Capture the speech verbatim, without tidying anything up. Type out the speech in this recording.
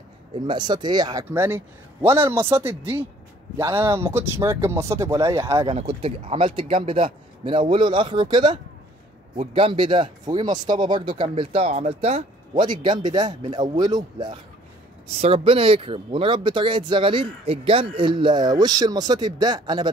المقاسات هي حكماني. وأنا المصاطب دي يعني أنا ما كنتش مركب مصاطب ولا اي حاجة، أنا كنت عملت الجنب ده من أوله لاخره كده، والجنب ده فوقيه مصطبه برده كملتها وعملتها، وادي الجنب ده من أوله لاخره. بس ربنا يكرم ونربي طريقه زغاليل. الجنب وش المصاطب ده أنا.